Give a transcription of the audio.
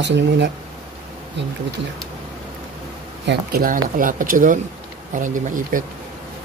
Nyo muna. Yan, kabitin nyo. Yan, kailangan nakalapat siya doon para hindi maipit.